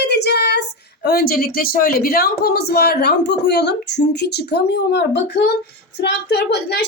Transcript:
Edeceğiz. Öncelikle şöyle bir rampamız var. Rampa koyalım çünkü çıkamıyorlar. Bakın traktör patinaj.